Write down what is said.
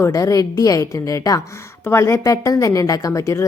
ഇവിടെ റെഡി ആയിട്ടുണ്ട് കേട്ടോ. അപ്പോൾ വളരെ പെട്ടെന്ന് തന്നെ ഉണ്ടാക്കാൻ പറ്റിയൊരു